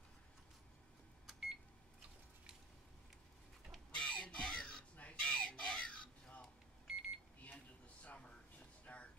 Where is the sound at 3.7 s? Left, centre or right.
Centre.